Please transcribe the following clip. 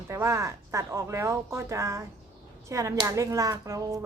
แต่ว่าตัดออกแล้วก็จะ แช่น้ำยาเร่งรากแล้ว